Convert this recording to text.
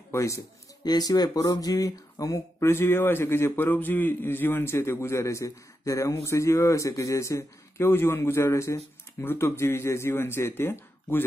હોય છે. એ સિવાય પરોપજીવી અમુક પ્રજીવી એવા છે કે જે પરોપજીવી જીવન છે તે ગુજારે છે, જ્યારે અમુક સજીવ એવા છે કે જે છે કેવું જીવન ગુજારે છે? મૃતોપજીવી જે જીવન છે તે ગુજારે.